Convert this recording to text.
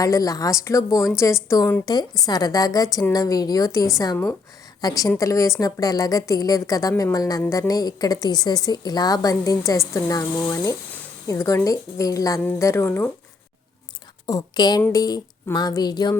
వాళ్ళు లాస్ట్లో భోంచేస్తూ ఉంటే సరదాగా చిన్న వీడియో తీసాము. అక్షింతలు వేసినప్పుడు ఎలాగా తీయలేదు కదా, మిమ్మల్ని అందరినీ ఇక్కడ తీసేసి ఇలా బంధించేస్తున్నాము అని. ఇదిగోండి వీళ్ళందరూను. ఓకే అండి, మా వీడియో.